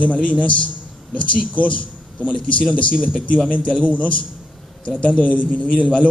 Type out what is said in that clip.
De Malvinas, los chicos, como les quisieron decir despectivamente algunos, tratando de disminuir el valor.